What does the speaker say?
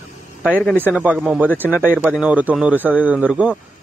Tyre condition பார்க்க போகும்போது சின்ன டயர் பார்த்தீங்கன்னா ஒரு 90% வந்துருக்கும்.